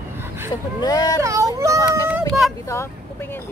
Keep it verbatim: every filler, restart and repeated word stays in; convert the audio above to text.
Sing bener. Ya Allah, Kupinge ndi to? Kupinge ndi?